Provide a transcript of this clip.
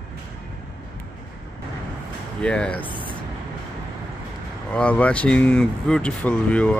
Yes, we are watching beautiful view.